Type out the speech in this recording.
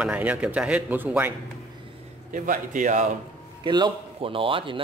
Này nha, kiểm tra hết bốn xung quanh. Thế vậy thì cái lốc của nó thì nó.